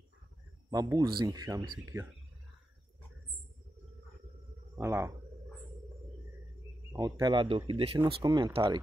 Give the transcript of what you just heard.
Bambuzinho chama isso aqui, ó. Olha lá, ó. Olha o telador aqui, deixa nos comentários.